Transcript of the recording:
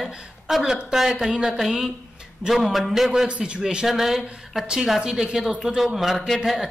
अब लगता है कहीं ना कहीं जो मंडे को एक सिचुएशन है अच्छी खासी। देखिए दोस्तों जो मार्केट है।